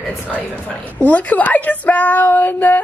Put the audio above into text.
It's not even funny. Look who I just found.